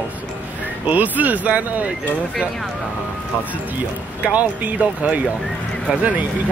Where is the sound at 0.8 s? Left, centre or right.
Right.